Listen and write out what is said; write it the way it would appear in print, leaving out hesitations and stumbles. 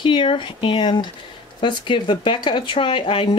Here, and let's give the Becca a try. I